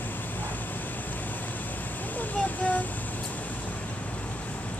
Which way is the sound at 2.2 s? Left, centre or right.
Left.